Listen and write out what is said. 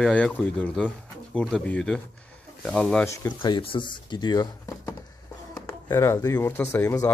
Ayak uydurdu. Burada büyüdü. Ve Allah'a şükür kayıpsız gidiyor. Herhalde yumurta sayımız